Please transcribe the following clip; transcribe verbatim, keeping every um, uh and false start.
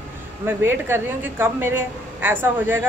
मैं वेट कर रही हूँ कि कब मेरे ऐसा हो जाएगा।